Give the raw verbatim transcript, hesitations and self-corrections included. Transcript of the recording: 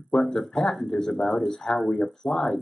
What the patent is about is how we apply.